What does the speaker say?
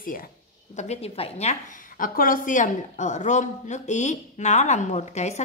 Chúng ta viết như vậy nhé. Colosseum ở Rome, nước Ý, nó là một cái sân.